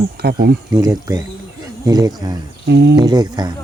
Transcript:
ครับผม นี่เลข8นี่เลข5นี่เลข3